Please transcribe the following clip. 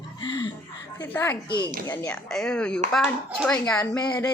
พี่ต้าเก่งอ่ะเนี่ย เออ อยู่บ้านช่วยงานแม่ได้